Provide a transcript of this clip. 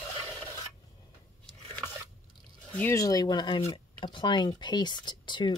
Usually when I'm applying paste to